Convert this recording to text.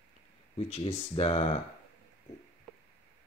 which is the